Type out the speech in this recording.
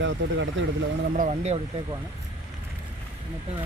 അകത്തോട്ട് കടത്തി വിടത്തില്ല. അതുകൊണ്ട് നമ്മുടെ വണ്ടി അവിടെ ഇട്ടേക്കുവാണ്. എന്നിട്ട്.